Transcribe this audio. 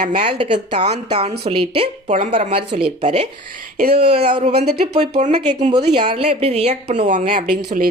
மேலே இருக்கிறது தான் தான் சொல்லிட்டு புலம்புற மாதிரி சொல்லியிருப்பார். இது அவர் வந்துட்டு போய் பொண்ணை கேட்கும்போது யாரெல்லாம் எப்படி ரியாக்ட் பண்ணுவாங்க அப்படின்னு சொல்லி.